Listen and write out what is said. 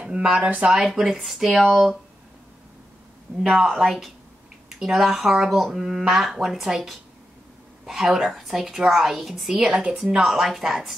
Matter side, but it's still not like, you know, that horrible matte when it's like powder, it's like dry, you can see it, like it's not like that. It's